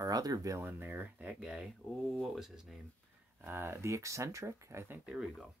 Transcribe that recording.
Our other villain there, that guy, oh, what was his name? The Eccentric, I think. There we go.